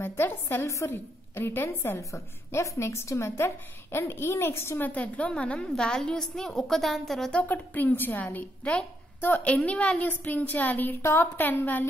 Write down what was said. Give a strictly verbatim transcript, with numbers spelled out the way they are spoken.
Method self return self F next method. And ఈ next మెథడ్లో మనం వాల్యూస్ని ఒకదాని తర్వాత ఒకటి ప్రింట్ చేయాలి, రైట్? సో ఎన్ని వాల్యూస్ ప్రింట్ చేయాలి? Top ten value.